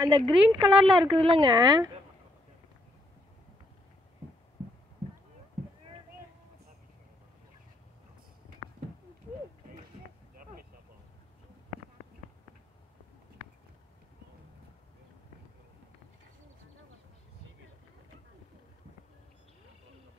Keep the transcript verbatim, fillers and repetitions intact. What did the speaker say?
அந்த க்ரீன் கலரில் இருக்குதுல்லங்க.